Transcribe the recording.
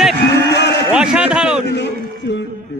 অসাধারণ।